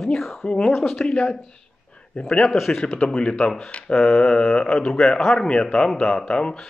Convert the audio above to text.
В них можно стрелять. И понятно, что если бы это были там другая армия, там, да, там.